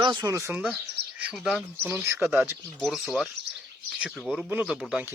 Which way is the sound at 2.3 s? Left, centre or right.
Right.